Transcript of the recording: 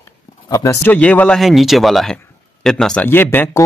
अपना जो ये वाला है नीचे वाला है इतना सा, ये बैंक को।